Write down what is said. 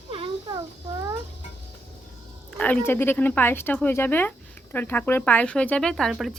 আর রিচাদির এখানে পায়েসটা হয়ে যাবে, তারপরে ঠাকুরের পায়েস হয়ে যাবে, তারপরে।